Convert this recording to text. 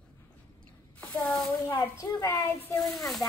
So we have two bags, then we have that.